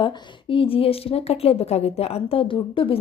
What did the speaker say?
ಈ GSTನ ಕಟ್ಟಲೇಬೇಕಾಗುತ್ತೆ. ಅಂಥ ದೊಡ್ಡ.